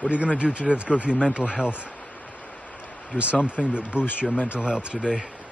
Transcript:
What are you going to do today that's good for your mental health? Do something that boosts your mental health today.